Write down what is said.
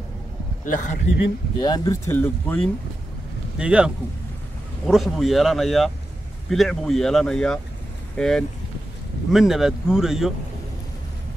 La kharribin ee aan dhirta la goyn, deegaanku qurux buu yeelanayaa, bilic buu yeelanayaa, ma nabaad guurayo.